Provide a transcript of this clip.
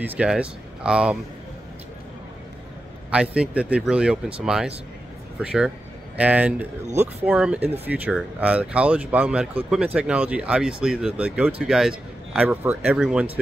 These guys. I think that they've really opened some eyes, for sure. And look for them in the future. The College of Biomedical Equipment Technology, obviously the go-to guys I refer everyone to.